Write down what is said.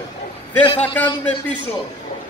Δεν θα κάνουμε πίσω.